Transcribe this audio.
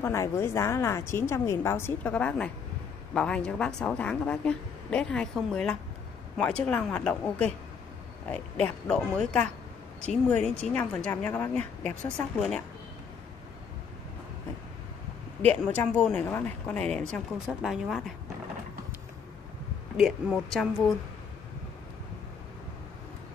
Con này với giá là 900.000 bao ship cho các bác này. Bảo hành cho các bác 6 tháng các bác nhé. Date 2015. Mọi chức năng hoạt động ok. Đấy, đẹp, độ mới cao 90 đến 95% nha các bác nhé. Đẹp xuất sắc luôn ạ. Đấy. Điện 100V này các bác này. Con này để xem công suất bao nhiêu watt này. Điện 100V.